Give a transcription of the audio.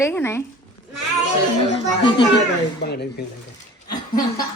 की नाही? बांगड्या फिंगड्या.